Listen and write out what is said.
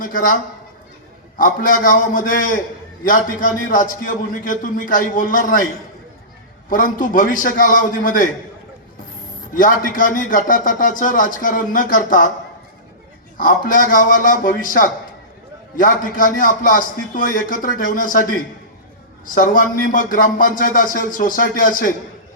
करा. आपल्या गावामध्ये या ठिकाणी राजकीय भूमिकेतून मी काही बोलणार नाही, परंतु भविष्य कालावधीमध्ये या ठिकाणी गटातटाचं राजकारण न करता आपल्या गावाला भविष्यात या ठिकाणी आपलं अस्तित्व एकत्र ठेवण्यासाठी सर्वांनी, मग ग्रामपंचायत असेल, सोसायटी असेल.